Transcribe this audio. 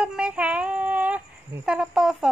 ไหมคะ ซาลาเปา